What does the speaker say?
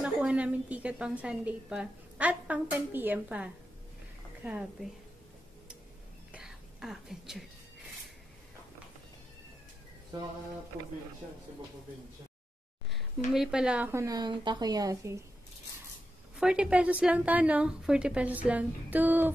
Nakuha namin ticket pang Sunday pa. At pang 10 p.m. pa. Grabe. Grabe. Adventure. Sa probinsya, sa probinsya. Bumili pala ako ng takoyaki. 40 pesos lang to, no? 40 pesos lang. 2,